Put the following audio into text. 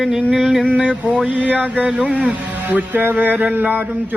നിന്നിൽ നിന്ന് പോയി അകലും ഉറ്റവരെല്ലാരും.